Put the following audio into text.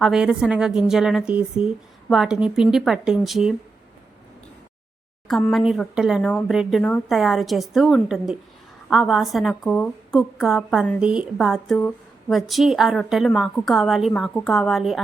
ఆ వేరుశనగ గింజలను తీసి వాటిని పిండి పట్టించి కమ్మని రొట్టెలను, బ్రెడ్డును తయారు చేస్తూ ఉంటుంది. ఆ వాసనకు కుక్క, పంది, బాతు వచ్చి ఆ రొట్టెలు మాకు కావాలి, మాకు కావాలి.